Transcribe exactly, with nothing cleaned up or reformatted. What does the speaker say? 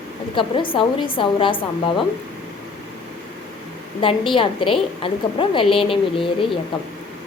அதுக்கப்புறம் சௌரி சௌரா சம்பவம், தண்டி யாத்திரை, அதுக்கப்புறம் வெள்ளையனே வெளியேறு இயக்கம்.